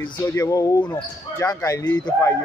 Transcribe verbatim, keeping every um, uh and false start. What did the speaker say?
Eso llevó uno. Giancarlito falló.